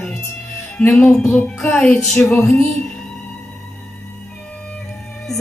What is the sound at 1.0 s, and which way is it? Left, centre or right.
Music, left.